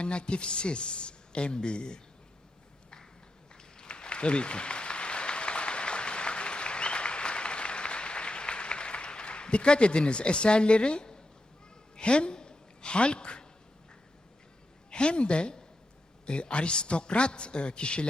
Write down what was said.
Alternatifsiz en büyüğü. Tabii ki. Dikkat ediniz, eserleri hem halk hem de aristokrat kişiler.